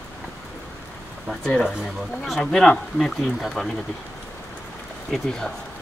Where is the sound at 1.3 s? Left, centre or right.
Centre.